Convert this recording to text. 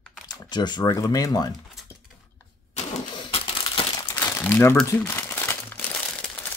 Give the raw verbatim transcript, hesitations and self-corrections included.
Just a regular mainline. Number two.